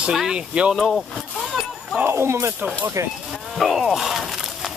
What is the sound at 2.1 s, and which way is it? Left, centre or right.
Speech, right.